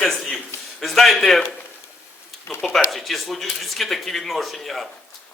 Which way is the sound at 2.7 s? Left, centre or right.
Centre.